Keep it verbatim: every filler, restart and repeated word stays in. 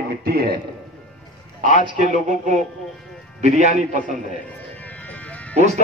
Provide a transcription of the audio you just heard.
मिट्टी है। आज के लोगों को बिरयानी पसंद है। उस।